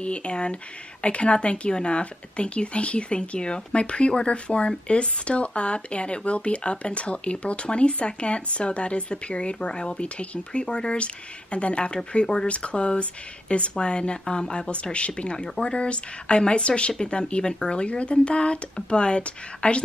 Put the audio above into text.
And I cannot thank you enough. Thank you, thank you, thank you. My pre-order form is still up and it will be up until April 22nd. So that is the period where I will be taking pre-orders. And then after pre-orders close is when I will start shipping out your orders. I might start shipping them even earlier than that, but I just